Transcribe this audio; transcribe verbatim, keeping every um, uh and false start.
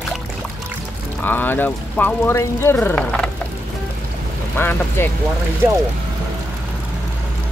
Ada Power Ranger. Mantap cek, warna hijau.